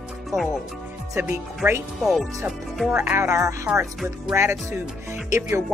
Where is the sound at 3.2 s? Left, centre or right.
Right.